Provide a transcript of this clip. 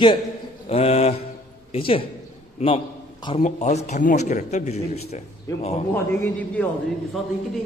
Эже, мына азыр кармабаш керек да бири бирибизди. Эми кармоо дегенде эмне, азыр эми саат 2ден.